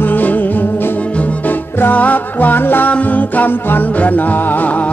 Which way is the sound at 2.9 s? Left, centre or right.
Left.